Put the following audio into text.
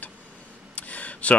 So